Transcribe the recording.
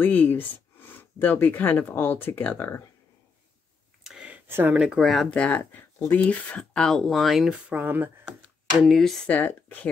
Leaves, they'll be kind of all together. So I'm going to grab that leaf outline from the new set,